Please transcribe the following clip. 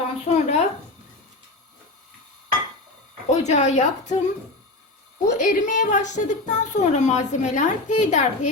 Sonra ocağı yaktım. Bu erimeye başladıktan sonra malzemeler peyderpey.